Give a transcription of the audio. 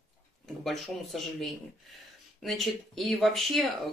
К большому сожалению. Значит, и вообще,